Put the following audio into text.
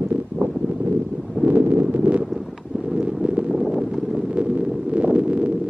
(no speech)